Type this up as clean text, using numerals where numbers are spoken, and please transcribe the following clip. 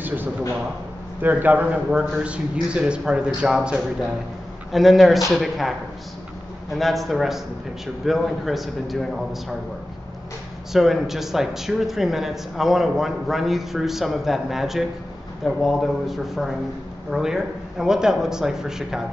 Of the law. There are government workers who use it as part of their jobs every day. And then there are civic hackers. And that's the rest of the picture. Bill and Chris have been doing all this hard work. So in just like 2 or 3 minutes, I want to run you through some of that magic that Waldo was referring earlier and what that looks like for Chicago.